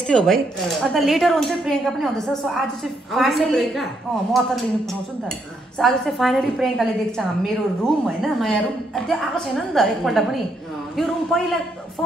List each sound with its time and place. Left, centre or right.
0.0 s a woman's voice: centre